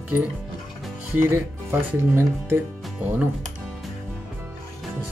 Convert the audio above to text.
Que gire fácilmente o no.